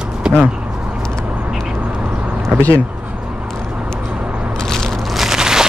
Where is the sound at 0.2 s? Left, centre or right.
Right.